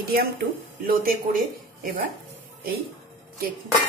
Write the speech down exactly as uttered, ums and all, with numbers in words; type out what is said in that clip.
Medium to লোতে করে এবার এই কেক।